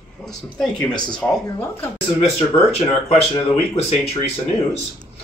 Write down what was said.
Awesome. Thank you, Mrs. Hall. You're welcome. This is Mr. Birch and our question of the week with St. Teresa News.